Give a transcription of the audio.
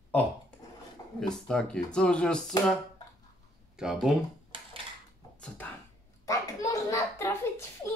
O, jest takie coś jeszcze. Kabum. Co tam? Tak można trafić w